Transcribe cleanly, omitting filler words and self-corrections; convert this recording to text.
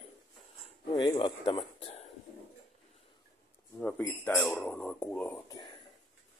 No ei välttämättä. No 5 euroa noin kulhot.